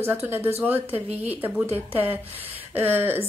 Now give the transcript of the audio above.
Zato ne dozvolite vi da budete.